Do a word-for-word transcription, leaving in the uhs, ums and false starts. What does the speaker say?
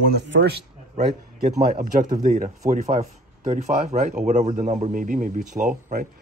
Want to first, right, get my objective data, forty-five, thirty-five, right, or whatever the number may be, maybe it's low, right?